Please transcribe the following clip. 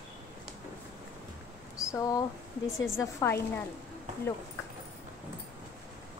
So this is the final look.